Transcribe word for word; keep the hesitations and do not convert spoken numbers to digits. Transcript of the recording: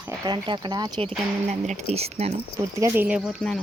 ఎక్కడంటే అక్కడ చేతికి అందింది అందినట్టు తీస్తున్నాను, పూర్తిగా తీయలేకపోతున్నాను.